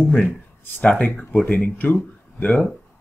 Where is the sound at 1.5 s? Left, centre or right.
Left.